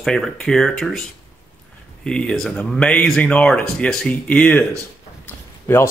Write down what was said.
Favorite characters. He is an amazing artist. Yes, he is. We also